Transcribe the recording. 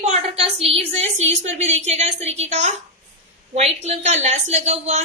Border का sleeves है, sleeves पर भी देखिएगा इस तरीके का व्हाइट कलर का लेस लगा हुआ।